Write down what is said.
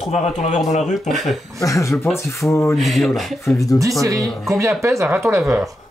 Trouve un raton laveur dans la rue, puis on le fait. Je pense qu'il faut une vidéo là. Il faut une vidéo de preuve, Dis Siri, combien pèse un raton laveur?